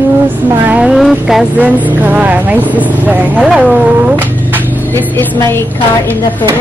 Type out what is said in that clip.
Use my cousin's car, my sister. Hello! This is my car in the Philippines.